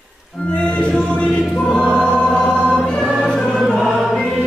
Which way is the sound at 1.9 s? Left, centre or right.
Centre.